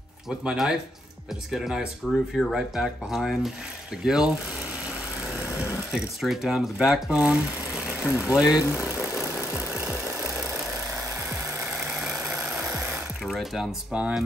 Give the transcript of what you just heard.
With my knife, I just get a nice groove here right back behind the gill. Take it straight down to the backbone, turn the blade, go right down the spine.